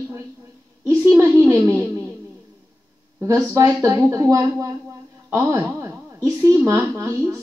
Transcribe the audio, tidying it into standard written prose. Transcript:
इसी महीने में ग़ज़वा तबूक हुआ और इसी माह की।